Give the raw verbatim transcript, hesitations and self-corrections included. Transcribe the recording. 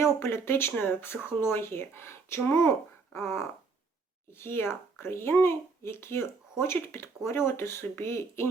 Геополітичної психології. Чому а, є країни, які хочуть підкорювати собі